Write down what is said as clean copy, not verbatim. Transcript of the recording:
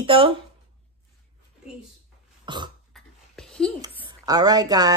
Though? Peace. Peace. All right, guys.